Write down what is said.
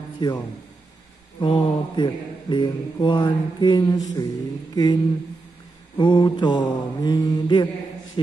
众，五百灵官紧随跟，有助弥勒。